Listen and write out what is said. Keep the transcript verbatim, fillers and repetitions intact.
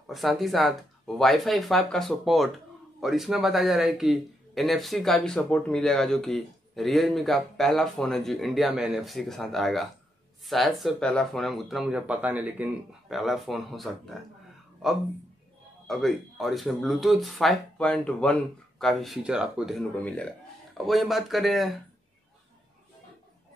और साथ ही साथ वाईफाई फाइव का सपोर्ट, और इसमें बताया जा रहा है कि N F C का भी सपोर्ट मिलेगा, जो कि रियलमी का पहला फ़ोन है जो इंडिया में N F C के साथ आएगा। शायद से पहला फ़ोन है, उतना मुझे पता नहीं, लेकिन पहला फ़ोन हो सकता है। अब अगर और इसमें Bluetooth five point one का भी फीचर आपको देखने को मिलेगा। अब वही बात करें।